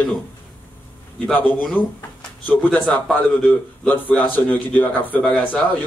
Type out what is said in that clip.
Nou. Li pa bon pou nou. So, poutèt sa, pale nou de lòt frè ak sè nou ki deyò k ap fè bagay sa.